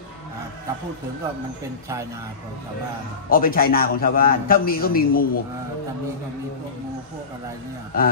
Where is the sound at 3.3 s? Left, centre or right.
Left.